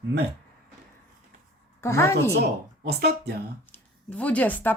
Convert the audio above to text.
My. Kochani, No to co? Ostatnia. 20.